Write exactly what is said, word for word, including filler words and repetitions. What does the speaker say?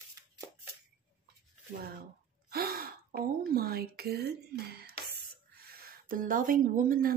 Wow. Oh my goodness. The loving woman.